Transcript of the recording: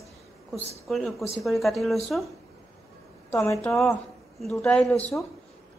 কুচি কৰি কুচি কৰি কাটি লৈছোঁ। টমেট' দুটাই লৈছোঁ।